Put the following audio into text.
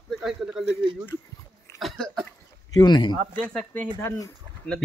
क्यों नहीं? आप देख सकते हैं इधर नदी।